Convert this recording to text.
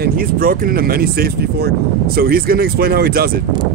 And he's broken into many safes before, so he's going to explain how he does it.